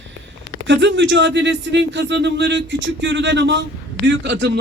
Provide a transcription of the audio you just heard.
Kadın mücadelesinin kazanımları küçük görülen ama büyük adımlar.